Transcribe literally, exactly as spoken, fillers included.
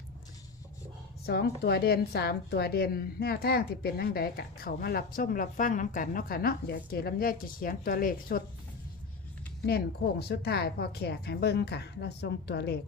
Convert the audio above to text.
สองตัวเด่นสามตัวเด่นแนวทางที่เป็นจั่งใดกะเขามารับส้มรับฟังน้ำกันเนาะค่ะเนาะเดี๋ยวเจลำไยจะเขียนตัวเลขชุด เน้นโค้งสุดท้ายพอแขกให้เบิ่งค่ะ เราส่งตัวเลข